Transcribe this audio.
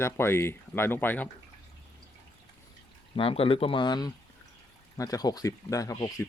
จะปล่อยไหลลงไปครับ น้ำก็ลึกประมาณ น่าจะ60ได้ครับ60